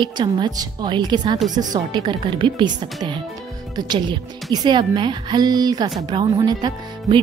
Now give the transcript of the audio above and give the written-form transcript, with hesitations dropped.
1 चम्मच ऑयल के साथ उसे सौटे कर कर भी पीस सकते हैं। तो चलिए इसे अब मैं हल्का सा ब्राउन होने तक।